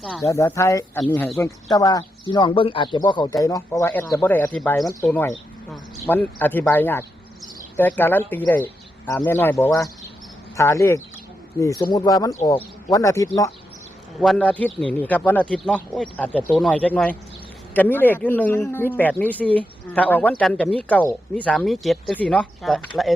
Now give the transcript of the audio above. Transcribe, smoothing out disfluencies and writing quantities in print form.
จ้ะ เดี๋ยวถ่ายอันนี้ให้เบิ่ง แต่ว่าพี่น้องเบิ่งอาจจะบ่เข้าใจเนาะ เพราะว่าแอดจะบ่ได้อธิบาย มันตัวน้อย จ้ะ มันอธิบายยาก แต่การันตีได้ แม่น้อยบอกว่า ถ้าเลขนี่สมมุติว่ามันออกวันอาทิตย์เนาะ วันอาทิตย์นี่ครับ วันอาทิตย์เนาะ โอ้ย อาจจะตัวน้อยจักหน่อย จะมีเลขอยู่ 1 มี 8 มี 4 ถ้าออกวันจันทร์จะมี 9 มี 3 มี 7 จังซี่เนาะ จ้ะ ก็